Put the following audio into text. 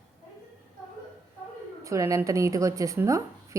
చూడండి ఎంత నీట్గా వచ్చేసిందో.